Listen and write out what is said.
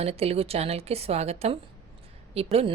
మన తెలుగు ఛానల్కి స్వాగతం. ఇప్పుడు.